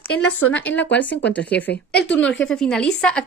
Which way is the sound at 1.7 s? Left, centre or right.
Left.